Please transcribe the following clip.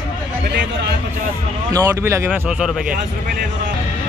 Note भी लगे हुए हैं 100-100 रुपये के।